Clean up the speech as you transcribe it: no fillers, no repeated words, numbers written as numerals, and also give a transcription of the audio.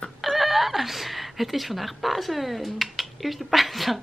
Het is vandaag Pasen. Eerste paasdag.